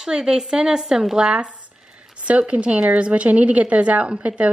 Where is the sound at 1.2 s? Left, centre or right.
Right.